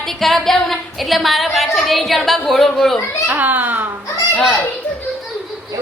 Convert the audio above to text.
આરતી કરવા બેહું ને એટલે મારા પાછળ બે જણ બા ઘોડો ઘોડો. હા. હા.